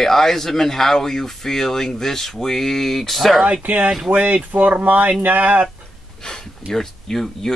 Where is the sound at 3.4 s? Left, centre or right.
Right.